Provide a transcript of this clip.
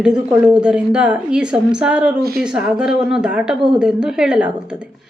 ಹಿಡಿದುಕೊಳ್ಳುವುದರಿಂದ ಈ ಸಂಸಾರ ರೂಪಿ ಸಾಗರವನ್ನು ದಾಟಬಹುದೆಂದು ಹೇಳಲಾಗುತ್ತದೆ.